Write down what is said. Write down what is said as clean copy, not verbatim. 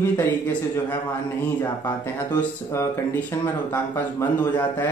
भी तरीके से जो है वहाँ नहीं जा पाते हैं। तो इस कंडीशन में रोहतांग पास बंद हो जाता है।